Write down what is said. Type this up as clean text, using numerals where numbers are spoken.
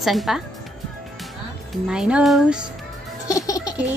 Saan pa? My nose. Okay.